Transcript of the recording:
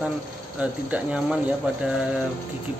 Tidak nyaman ya pada gigi.